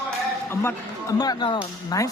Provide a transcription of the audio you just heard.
အမှတ်ကတော့9